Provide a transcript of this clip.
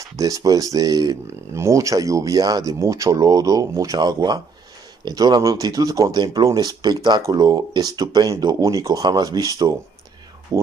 Después de mucha lluvia, de mucho lodo, mucha agua, entonces la multitud contempló un espectáculo estupendo, único, jamás visto.